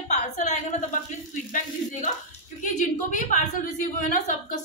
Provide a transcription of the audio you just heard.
Parcel आएगा ना तब आप प्लीज फीडबैक दीजिएगा, क्योंकि जिनको भी ये पार्सल रिसीव हुए ना सब।